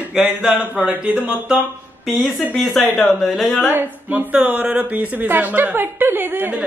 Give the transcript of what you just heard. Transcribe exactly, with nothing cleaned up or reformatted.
ഇതാണ് പ്രൊഡക്റ്റ്. ഇത് മൊത്തം പീസ് പീസ് ആയിട്ടാ വന്നത് അല്ലേ? ഞങ്ങളെ മൊത്തം ഓരോരോ പീസ് പീസ്. കഷ്ടപ്പെട്ടില്ലേ ഇത്?